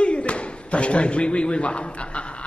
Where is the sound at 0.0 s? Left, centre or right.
Left.